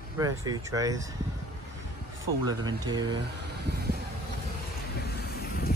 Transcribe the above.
Rear food trays, full leather interior.